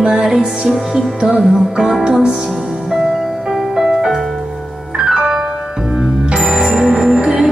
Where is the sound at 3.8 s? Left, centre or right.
Centre.